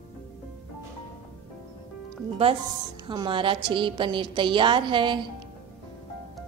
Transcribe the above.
बस हमारा चिली पनीर तैयार है।